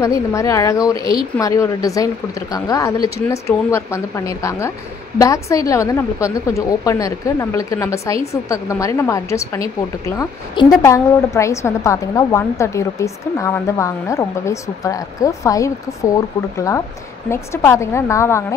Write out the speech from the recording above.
வந்து இந்த மாதிரி அழகாக ஒரு 8 மாதிரி ஒரு டிசைன் கொடுத்துருக்காங்க. அதில் சின்ன ஸ்டோன் ஒர்க் வந்து பண்ணியிருக்காங்க. பேக் சைடில் வந்து நம்மளுக்கு வந்து கொஞ்சம் ஓப்பன் இருக்குது. நம்மளுக்கு நம்ம சைஸுக்கு தகுந்த மாதிரி நம்ம அட்ஜஸ்ட் பண்ணி போட்டுக்கலாம். இந்த பேங்கிளோட ப்ரைஸ் வந்து பார்த்திங்கன்னா 130 ருபீஸ்க்கு நான் வந்து வாங்கினேன். ரொம்பவே சூப்பராக இருக்குது. 5க்கு 4 கொடுக்கலாம். நெக்ஸ்ட்டு பார்த்திங்கன்னா நான் வாங்கின.